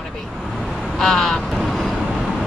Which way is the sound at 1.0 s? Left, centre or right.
Centre.